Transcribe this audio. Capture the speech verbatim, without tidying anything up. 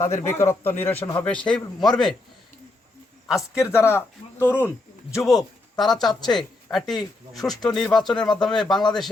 তাদের বেকারত্ব নিরসন হবে। সেই মর্মে আজকের যারা তরুণ যুবক, তারা চাচ্ছে একটি সুষ্ঠু নির্বাচনের মাধ্যমে বাংলাদেশে।